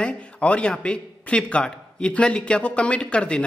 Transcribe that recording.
है और यहाँ पे फ्लिपकार्ट इतना लिख के आपको कमेंट कर देना।